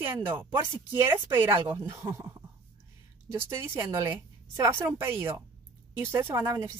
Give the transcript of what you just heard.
Diciendo, por si quieres pedir algo. No. Yo estoy diciéndole, se va a hacer un pedido y ustedes se van a beneficiar.